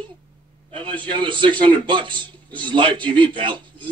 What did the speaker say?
Unless you got another $600. This is live TV, pal.